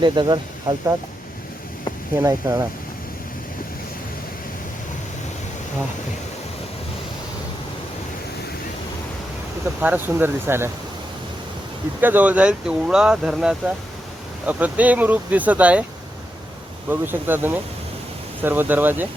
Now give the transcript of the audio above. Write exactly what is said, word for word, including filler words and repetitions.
दगड हलतात हे नाही कळणार. बापरे. तिथं फारच सुंदर दिसायला. इतका जवळ जाईल तेवढा धरणाचा अप्रतिम रूप दिसत आहे. बघू शकता तुम्ही सर्व दरवाजे.